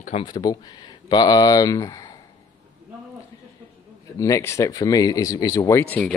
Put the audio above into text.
Comfortable. But next step for me is a waiting game.